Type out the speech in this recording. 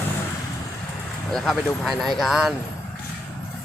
เราจะเข้าไปดูภายในกัน